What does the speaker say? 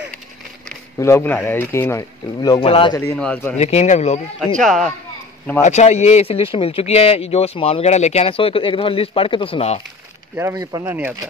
Vlog बना रहा है, यकीन व्लॉग बना चलिए नमाज पढ़, यकीन का व्लॉग। अच्छा नमाज। अच्छा ये इस लिस्ट मिल चुकी है जो सामान वगैरह लेके आना, सो एक दफ़ा लिस्ट पढ़ के तो सुना। यार मुझे पढ़ना नहीं आता।